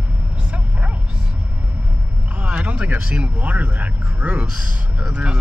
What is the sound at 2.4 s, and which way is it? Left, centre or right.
Speech, right.